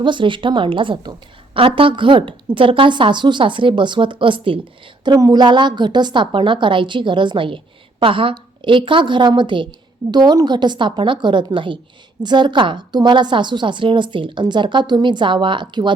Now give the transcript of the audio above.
सर्वश्रेष्ठ मानला जातो. आता घट जर का सासू सासरे बसवत असतील तर मुलाला घटस्थापना करायची गरज नाही आहे. पहा, एका घरामध्ये दोन घटस्थापना करत नाही. जर का तुम्हाला सासू सासरे नसतील आणि जर का तुम्ही जावा किंवा